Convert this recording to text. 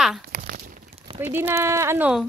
Pwede na ano,